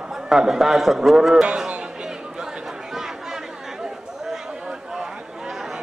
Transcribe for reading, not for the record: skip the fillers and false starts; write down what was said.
ប៉ុន្តែសម្រួល។